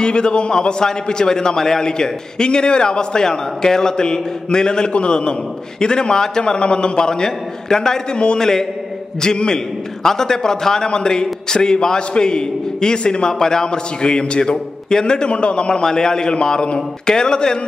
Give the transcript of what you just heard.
ജീവിതവും അവസാനിപ്പിച്ച് വരുന്ന മലയാളിക്ക് ഇങ്ങനെയൊരവസ്ഥയാണ് കേരളത്തിൽ നിലനിൽക്കുന്നതെന്നും ഇതിന് മാറ്റം വരണമെന്നും പറഞ്ഞ് 2003 ജിമ്മിൽ അന്നത്തെ പ്രധാനമന്ത്രി ശ്രീ വാജ്പേയി ഈ സിനിമ പരാമർശിക്കുകയും ചെയ്തു. എന്നിട്ടുമുണ്ടോ നമ്മൾ മലയാളികൾ മാറുന്നു? കേരളത്തിൽ?